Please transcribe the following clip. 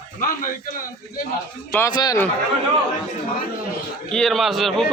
ভালো আছেন? কি এর মাছ?